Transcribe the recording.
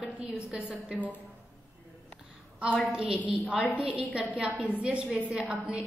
की यूज़ कर सकते हो। Alt AE करके आप इजीएस्ट वे से अपने।